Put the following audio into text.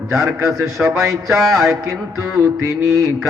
যার কাছে সবাই চায় কিন্তু তিনি।